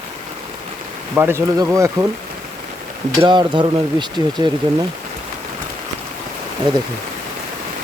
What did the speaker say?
বাড়ি চলে যাব এখন। বিরাট ধরনের বৃষ্টি হচ্ছে এর জন্য। এই দেখুন।